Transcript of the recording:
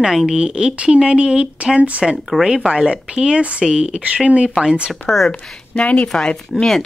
90, 1898 10 cent gray violet PSC, extremely fine, superb, 95 mint.